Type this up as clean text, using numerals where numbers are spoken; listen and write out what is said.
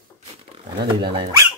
Nó đi lên đây nè.